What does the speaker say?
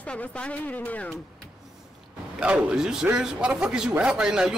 With Saheed and them. Yo, is you serious? Why the fuck is you out right now? You